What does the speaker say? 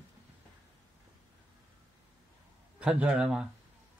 看出来了吗？